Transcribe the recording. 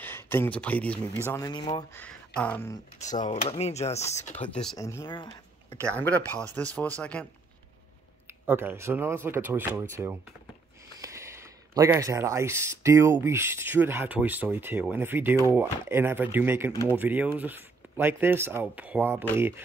thing to play these movies on anymore. So let me just put this in here. Okay, I'm gonna pause this for a second. Okay, so now let's look at Toy Story 2. Like I said, we should have Toy Story 2. And if we do, and if I do make more videos like this, I'll probably